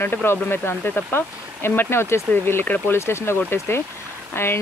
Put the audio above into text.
ఉంటే ప్రాబ్లం అవుతుంది, అంతే తప్ప ఎమ్మటనే వచ్చేస్తుంది వీళ్ళు ఇక్కడ పోలీస్ స్టేషన్లో కొట్టేస్తే. అండ్.